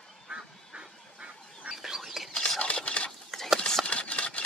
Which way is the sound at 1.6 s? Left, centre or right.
Right.